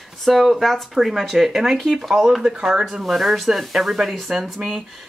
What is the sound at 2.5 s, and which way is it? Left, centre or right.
Speech, centre.